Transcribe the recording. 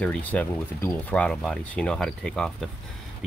37 with a dual throttle body, so you know how to take off the